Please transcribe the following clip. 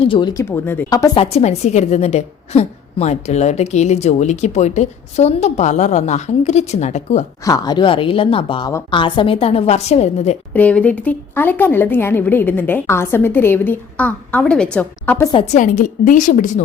ജോലിക്ക് പോകുന്നത്. അപ്പൊ സച്ചി മനസ്സിൽ കരുതുന്നുണ്ട്, മറ്റുള്ളവരുടെ കീഴിൽ ജോലിക്ക് പോയിട്ട് സ്വന്തം പാർലർ അന്ന് അഹങ്കരിച്ച് നടക്കുക, ആരും അറിയില്ലെന്നാ ഭാവം. ആ സമയത്താണ് വർഷ വരുന്നത്. രേവതി ഏട്ടത്തി, അലക്കാനുള്ളത് ഞാൻ ഇവിടെ ഇടുന്നുണ്ടേ. ആ സമയത്ത് രേവതി, ആ അവിടെ വെച്ചോ. അപ്പൊ സച്ചിയാണെങ്കിൽ ദേഷ്യം പിടിച്ച്.